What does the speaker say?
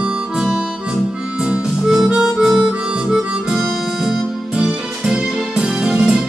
(no speech)